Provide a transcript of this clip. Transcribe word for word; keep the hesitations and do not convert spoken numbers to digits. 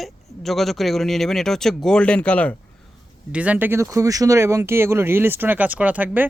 যোগাযোগ করে এগুলো নিয়ে নেবেন। এটা হচ্ছে গোল্ডেন কালার, ডিজাইনটা কিন্তু খুবই সুন্দর এবং কি এগুলো রিয়েল স্টোনে কাজ করা থাকবে।